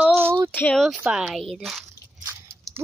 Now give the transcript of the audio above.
Terrified.